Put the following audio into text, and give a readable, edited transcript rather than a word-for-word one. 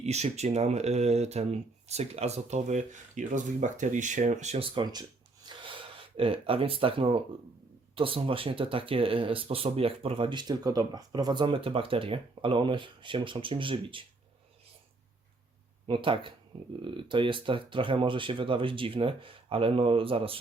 I szybciej nam ten cykl azotowy i rozwój bakterii się skończy. A więc tak, no to są właśnie te takie sposoby, jak wprowadzić, tylko dobra, wprowadzamy te bakterie, ale one się muszą czymś żywić. No tak, to jest tak trochę może się wydawać dziwne, ale no zaraz.